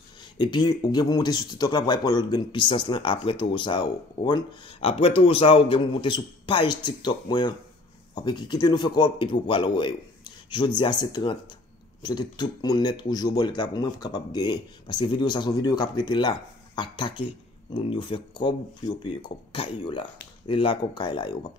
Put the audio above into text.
Epi, ou gen pou moute sou TikTok la pou al pran lòt grenn pisans lan aprè towo sa yo. Ou konprann? Aprè towo sa yo, ou gen pou moute sou paj TikTok mwen an. W ap ekri kite nou fè kòb, epi ou pral wè yo. Jodi a se 30. M swete tout moun nèt ou jwe bòlèt la pou mwen pou kapab genyen. Paske videyo sa se yon videyo k ap rete la. Atake moun yo fè kòb pou yo peye kòb kay yo la. E la kòb kay la yo.